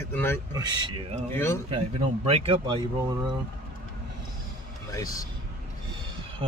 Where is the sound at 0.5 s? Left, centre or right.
Centre.